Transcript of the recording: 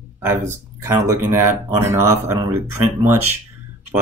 I was kind of looking at on and off. I don't really print much.